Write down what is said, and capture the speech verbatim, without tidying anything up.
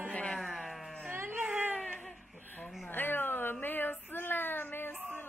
哎呦，没有事啦，没有事。